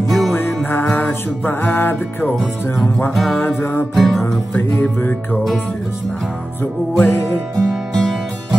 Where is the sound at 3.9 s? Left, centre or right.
Centre.